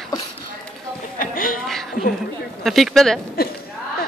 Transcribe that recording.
Jeg fikk med det.